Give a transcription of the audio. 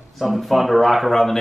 Something fun to rock around the